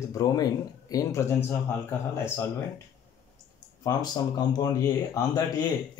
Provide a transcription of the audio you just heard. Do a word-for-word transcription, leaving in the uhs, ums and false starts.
Bromine in presence of alcohol as solvent forms some compound A. On that A,